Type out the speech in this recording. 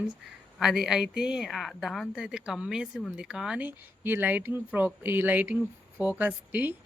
అది అయితే దాంతో అయితే కమ్మేసి ఉంది. కానీ ఈ లైటింగ్ ఫోకస్కి.